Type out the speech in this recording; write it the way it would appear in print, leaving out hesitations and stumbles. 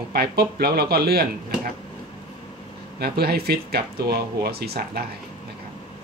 ไปปุ๊บแล้วเราก็เลื่อนนะครับ นะเพื่อให้ฟิตกับตัวหัวศีรษะได้นะครับ